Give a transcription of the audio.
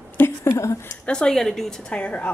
That's all you got to do to tire her out.